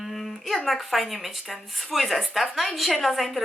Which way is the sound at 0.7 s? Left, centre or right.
Centre.